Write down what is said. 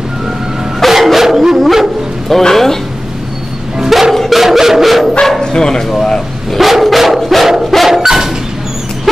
Oh yeah? I want to go out. Yeah.